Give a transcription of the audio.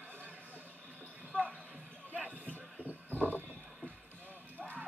Yes!